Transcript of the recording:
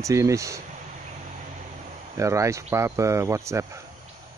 Sie mich erreichbar per WhatsApp.